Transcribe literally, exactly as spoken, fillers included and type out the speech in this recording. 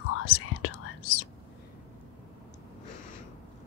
Los Angeles.